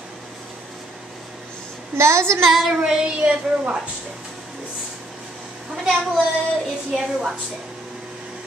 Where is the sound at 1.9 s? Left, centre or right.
Right.